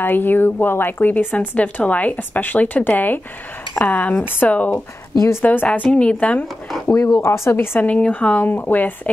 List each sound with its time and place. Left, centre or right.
0.0 s speech: left
0.9 s speech: left
4.5 s speech: left
5.7 s a woman's voice: left
6.1 s speech: left
6.9 s speech: left
7.5 s speech: left
7.8 s speech: left